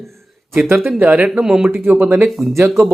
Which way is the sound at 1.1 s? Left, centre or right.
Right.